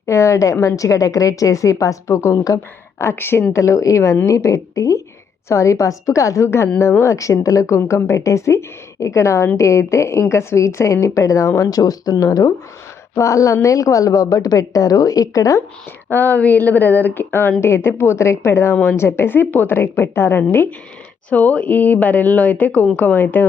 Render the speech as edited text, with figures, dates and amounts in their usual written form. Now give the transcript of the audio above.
మంచిగా డెకరేట్ చేసి పసుపు, కుంకుమ, అక్షింతలు ఇవన్నీ పెట్టి, సారీ పసుపు కాదు గంధము, అక్షింతలు, కుంకుమ పెట్టేసి ఇక్కడ ఆంటీ అయితే ఇంకా స్వీట్స్ అవన్నీ పెడదామని చూస్తున్నారు. వాళ్ళ అన్నయ్యలకి వాళ్ళు బొబ్బట్టు పెట్టారు. ఇక్కడ వీళ్ళ బ్రదర్కి ఆంటీ అయితే పూతరేకు పెడదాము అని చెప్పేసి పూతరేకు పెట్టారండి. సో ఈ బరెల్లో అయితే కుంకుమ అయితే.